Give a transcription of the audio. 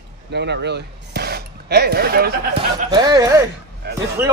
No, not really. Hey, there it goes. Hey, hey. It's real.